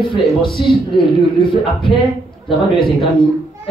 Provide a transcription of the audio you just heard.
Frère, bon, si le frère, après avoir donné 50 000,